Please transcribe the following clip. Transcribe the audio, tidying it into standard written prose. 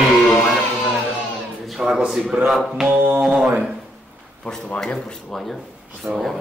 Kako si, brat moj? Poštovanje, poštovanje. Šta je ovo?